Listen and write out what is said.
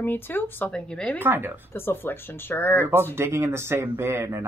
Me too, so thank you, baby. Kind of. This Affliction shirt. We were both digging in the same bin, and